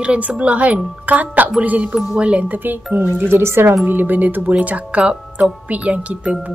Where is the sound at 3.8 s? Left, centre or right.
Right.